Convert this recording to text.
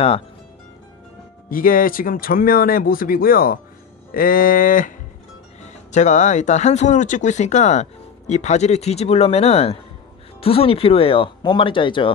자, 이게 지금 전면의 모습이고요. 제가 일단 한 손으로 찍고 있으니까 이 바지를 뒤집으려면은 두 손이 필요해요. 뭔 말인지 알죠?